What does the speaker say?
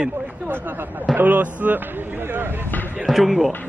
俄罗斯、中国。